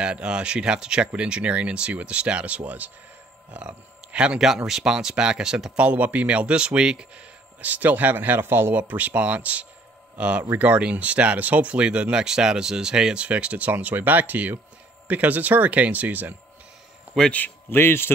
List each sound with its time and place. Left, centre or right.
0.0 s speech: centre
7.6 s speech: right
8.7 s speech: right
17.3 s a man's voice: left
17.7 s speech: left